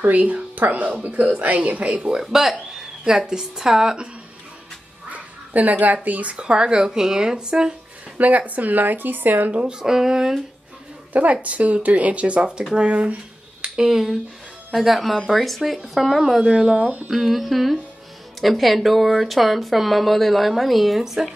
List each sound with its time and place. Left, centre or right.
0.0 s speech: right
2.1 s speech: centre
5.1 s dog: right
6.0 s speech: right
6.3 s speech: right
8.2 s speech: right
9.5 s speech: right
9.8 s speech: centre
11.4 s speech: right
12.7 s a sound: right
14.7 s speech: centre
16.4 s speech: centre
16.7 s speech: right
17.1 s speech: centre